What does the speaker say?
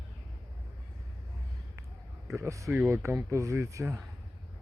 Красива композиція.